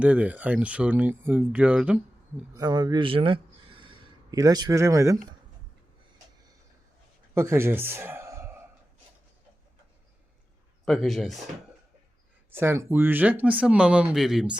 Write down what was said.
De aynı sorunu gördüm. Ama Virgin'e ilaç veremedim. Bakacağız. Bakacağız. Sen uyuyacak mısın, mama mı vereyim?